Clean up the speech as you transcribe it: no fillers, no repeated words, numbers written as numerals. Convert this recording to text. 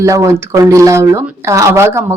ಹೊಂದ್ಕೊಂಡಿಲ್ಲ ಅವಳು. ಅವಾಗ.